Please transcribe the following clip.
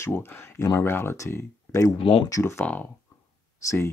Immorality. They want you to fall. See?